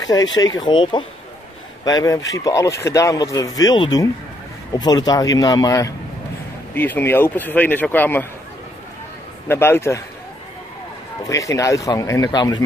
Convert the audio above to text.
Het heeft zeker geholpen. Wij hebben in principe alles gedaan wat we wilden doen. Op Voletarium na, maar die is nog niet open. Het vervelende is, we kwamen naar buiten of richting de uitgang en er kwamen dus